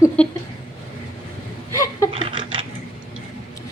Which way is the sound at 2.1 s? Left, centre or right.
Right.